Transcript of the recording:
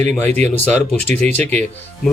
માહિતી અનુસાર પુષ્ટિ થઈ છે કે.